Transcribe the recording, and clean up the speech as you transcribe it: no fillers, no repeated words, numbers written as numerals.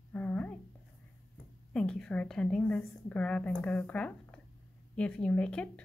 All right. Thank you for attending this grab and go craft. If you make it,